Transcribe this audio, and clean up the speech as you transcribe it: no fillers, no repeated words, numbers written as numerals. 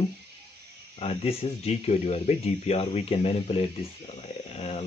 This is dq divided by dp, or we can manipulate this.